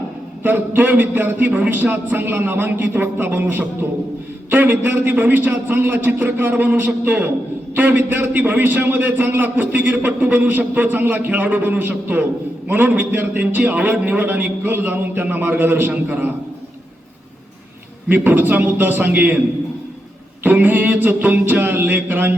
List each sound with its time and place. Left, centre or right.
0.4 s a man's voice: right
18.1 s a man's voice: right
20.4 s a man's voice: right